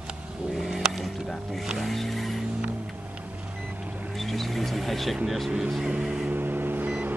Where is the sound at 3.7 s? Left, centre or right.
Right.